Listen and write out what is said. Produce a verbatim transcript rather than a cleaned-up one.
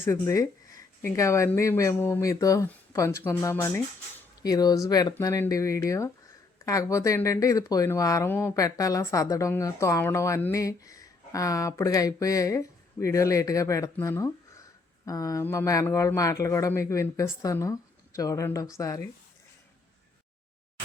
ఇంకా అవన్నీ మేము మీతో పంచుకుందామని ఈరోజు పెడుతున్నానండి వీడియో. కాకపోతే ఏంటంటే ఇది పోయిన వారము పెట్టాలా, సర్దడం తోమడం అన్నీ అప్పటికి అయిపోయాయి. వీడియో లేటుగా పెడుతున్నాను. మా మేనగోళ్ళ మాటలు కూడా మీకు వినిపిస్తాను, చూడండి ఒకసారి.